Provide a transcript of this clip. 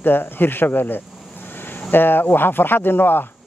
Hirshabeelle. Waxaa farxad inoo ah.